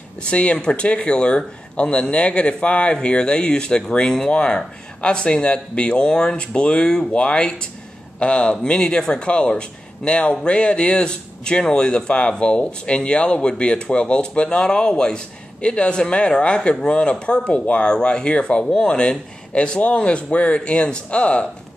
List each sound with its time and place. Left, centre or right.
0.2 s speech: left